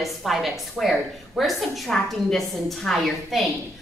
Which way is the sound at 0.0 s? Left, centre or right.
Centre.